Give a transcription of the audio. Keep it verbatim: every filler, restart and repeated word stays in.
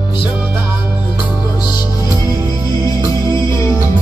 변하는 것이.